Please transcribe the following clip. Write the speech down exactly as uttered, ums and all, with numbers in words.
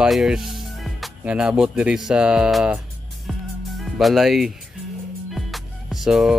Buyers nga naabot diri sa balay. So.